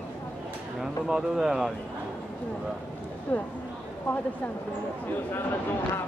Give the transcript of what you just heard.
两只猫都在那里，是不是？对，我还在想。只有3分钟哈。